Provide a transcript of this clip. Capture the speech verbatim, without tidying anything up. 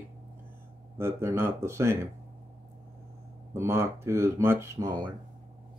That they're not the same. The Mach two is much smaller.